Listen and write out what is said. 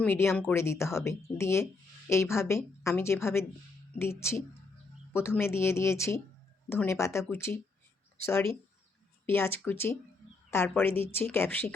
Medium করে দিতে হবে। দিয়ে এইভাবে আমি যেভাবে দিচ্ছি, প্রথমে দিয়ে দিয়েছি ধনে পাতা কুচি, সরি পেঁয়াজ কুচি, তারপরে দিচ্ছি ক্যাপসিকাম।